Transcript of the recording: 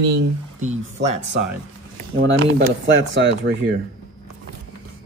The flat side. And what I mean by the flat side is right here.